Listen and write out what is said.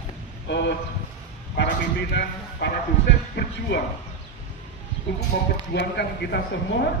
Para pimpinan, para dosen berjuang untuk memperjuangkan kita semua.